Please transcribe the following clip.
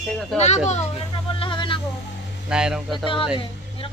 না গো, এটা বললে হবে না গো। না, এরকম কথা বলে। যেতে হবে।